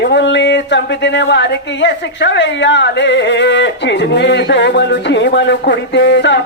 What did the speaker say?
జీవుల్ని చంపి తినే వారికి ఏ శిక్ష వెయ్యాలి? చిన్ని దోమలు చీమలు కుడితే.